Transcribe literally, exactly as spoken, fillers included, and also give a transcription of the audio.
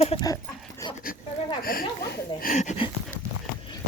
ไปไปผักกันเยอะหมดเลย